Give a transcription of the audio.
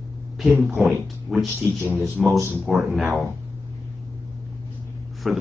Pinpoint which teaching is most important now for the